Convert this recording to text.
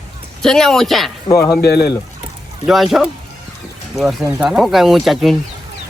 છે ને ઓછા? 150 બે લઈ લો. 150. 150 ચાલે. શું કઈ ઊંચા ચૂન?